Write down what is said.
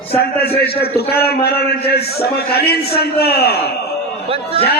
संत श्रेष्ठ तुकाराम महाराजांचे समकालीन संत ज्या.